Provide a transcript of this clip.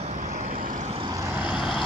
(no speech)